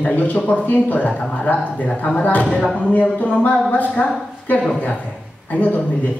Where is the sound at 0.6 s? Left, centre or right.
Left.